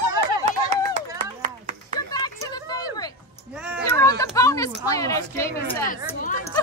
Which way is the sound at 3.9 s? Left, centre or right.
Centre.